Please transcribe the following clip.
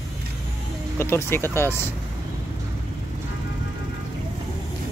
14 kataas.